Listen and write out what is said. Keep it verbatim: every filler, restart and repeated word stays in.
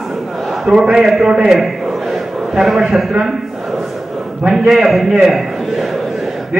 ತ್ರೋಟಯ ತ್ರೋಟಯ ಸರ್ವಶತ್ರುನ್ ಭಂಜಯ ಭಂಜಯ.